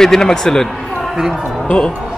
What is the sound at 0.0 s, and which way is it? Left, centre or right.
Speech, centre.